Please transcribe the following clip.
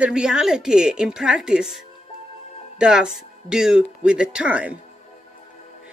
The reality in practice does do with the time.